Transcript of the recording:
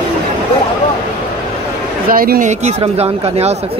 ज़ायरीन ने 21 रमज़ान का न्याज़।